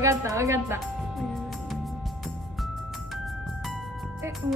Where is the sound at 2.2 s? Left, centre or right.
Centre.